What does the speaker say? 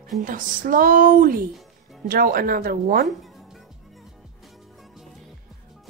And now slowly draw another one.